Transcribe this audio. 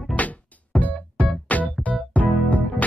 (no speech)